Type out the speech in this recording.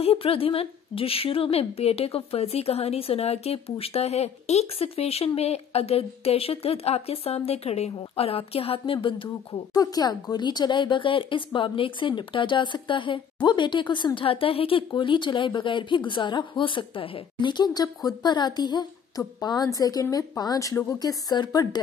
वही प्रद्युमन जो शुरू में बेटे को फर्जी कहानी सुना के पूछता है, एक सिचुएशन में अगर दहशतगर्द आपके सामने खड़े हों और आपके हाथ में बंदूक हो तो क्या गोली चलाए बगैर इस मामले से निपटा जा सकता है? वो बेटे को समझाता है कि गोली चलाए बगैर भी गुजारा हो सकता है, लेकिन जब खुद पर आती है तो 5 सेकंड में 5 लोगों के सर पर।